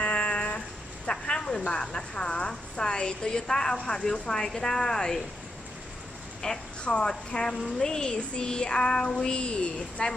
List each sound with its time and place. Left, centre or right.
0.0 s a sound: left
1.6 s a woman's voice: left
6.4 s a woman's voice: centre